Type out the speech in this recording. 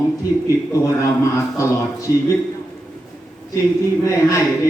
ที่ติดตัวเรามาตลอดชีวิต สิ่งที่แม่ให้